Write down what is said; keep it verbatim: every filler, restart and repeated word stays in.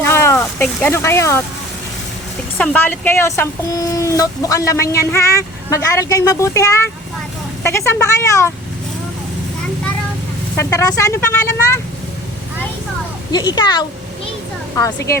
Oh, tig ano kayo? Tig isang balot kayo, sampung notebook ang laman yan, ha? Mag-aral kayong mabuti, ha? Taga saan ba kayo? Santa Rosa. Santa Rosa, ano pangalan mo? Jason. Yung ikaw? Jason. Oh, sige.